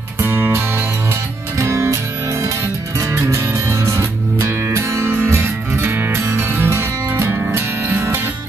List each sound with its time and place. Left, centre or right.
0.2 s music: right
1.6 s music: right
3.0 s music: right